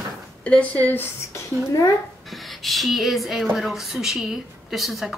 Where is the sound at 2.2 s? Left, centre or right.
Centre.